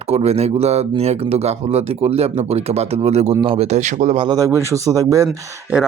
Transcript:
করবেন। এগুলা নিয়ে কিন্তু গাফলতি করলে আপনার পরীক্ষা বাতিল বলে গণ্য হবে। তাই সকলে ভালো থাকবেন, সুস্থ থাকবেন। এর।